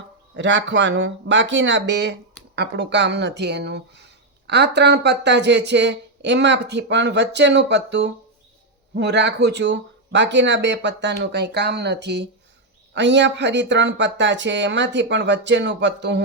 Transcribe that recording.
રાખવાનું, બાકીના બે આપણું કામ નથી એનું. આ ત્રણ પત્તા જે છે એમાંથી પણ વચ્ચેનું પત્તું હું રાખું છું, બાકીના બે પત્તાનું કંઈ કામ નથી. અહીંયા ફરી ત્રણ પત્તા છે, એમાંથી પણ વચ્ચેનું પત્તું હું.